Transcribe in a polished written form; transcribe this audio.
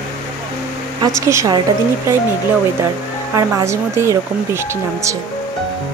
আজকে সারাটা দিনই প্রায় মেঘলা ওয়েদার, আর মাঝে মধ্যেই এরকম বৃষ্টি নামছে।